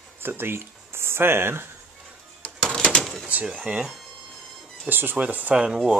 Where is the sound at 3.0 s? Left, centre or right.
Centre.